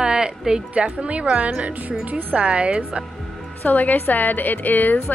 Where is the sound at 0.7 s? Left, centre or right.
Right.